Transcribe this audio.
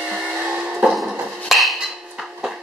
(no speech)